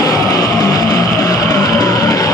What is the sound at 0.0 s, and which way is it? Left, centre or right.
Music, left.